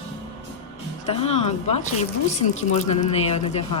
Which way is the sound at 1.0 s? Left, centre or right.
Centre.